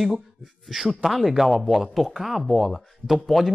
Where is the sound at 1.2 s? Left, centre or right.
Centre.